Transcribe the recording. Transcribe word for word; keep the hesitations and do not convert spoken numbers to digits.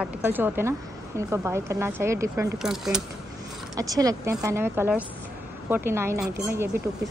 Article जो होते हैं ना, इनको बाय करना चाहिए। Different different print अच्छे लगते हैं पहने हुए colours. Forty nine ninety में ये भी टू पीस।